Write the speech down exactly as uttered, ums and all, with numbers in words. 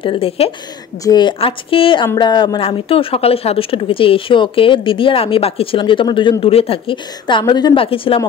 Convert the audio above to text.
দেখে যে আজকে আমরা মানে আমি তো সকালে সাড়ে দশটা ঢুকেছি, এসে ওকে দিদি আর আমি বাকি ছিলাম, যেহেতু আমরা দুজন দূরে থাকি, তা আমরা দুজন বাকি ছিলাম।